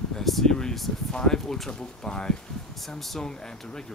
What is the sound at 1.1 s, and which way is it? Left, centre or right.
Speech, centre.